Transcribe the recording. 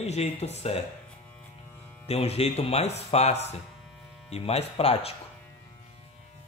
Jeito certo. Tem um jeito mais fácil e mais prático.